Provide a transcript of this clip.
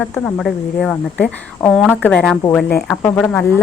ഇന്നത്തെ നമ്മുടെ വീഡിയോ വന്നിട്ട് ഓണൊക്കെ വരാൻ പോവല്ലേ. അപ്പം ഇവിടെ നല്ല